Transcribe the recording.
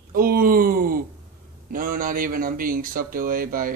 Ooh! No, not even. I'm being swept away by